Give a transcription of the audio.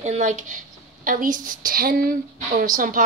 In like at least 10 or some